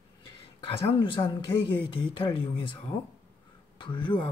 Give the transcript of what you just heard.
가장 유사한 K개의 데이터를 이용해서 분류하고.